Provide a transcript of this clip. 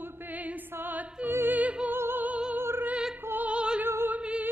Pensativo recolho-me.